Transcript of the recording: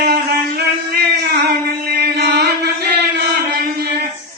நன்னே நானே நானே நானே.